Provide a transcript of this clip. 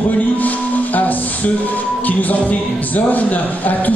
Relie à ceux qui nous emprisonnent, à tout.